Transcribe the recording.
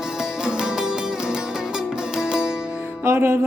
Ararat.